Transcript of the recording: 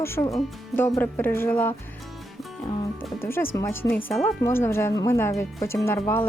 Що добре пережила. От, вже смачний салат, можна вже, ми навіть потім нарвали.